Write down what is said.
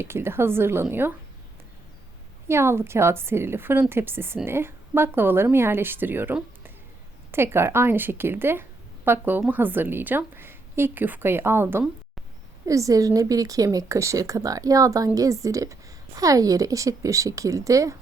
Şekilde hazırlanıyor. Yağlı kağıt serili fırın tepsisine baklavalarımı yerleştiriyorum. Tekrar aynı şekilde baklavamı hazırlayacağım. İlk yufkayı aldım. Üzerine 1-2 yemek kaşığı kadar yağdan gezdirip her yeri eşit bir şekilde.